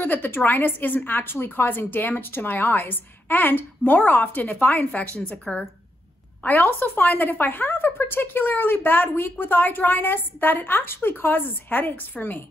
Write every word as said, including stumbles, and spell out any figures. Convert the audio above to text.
That the dryness isn't actually causing damage to my eyes, and more often if eye infections occur. I also find that if I have a particularly bad week with eye dryness, that it actually causes headaches for me.